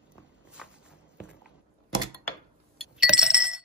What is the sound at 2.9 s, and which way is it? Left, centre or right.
Clink, centre.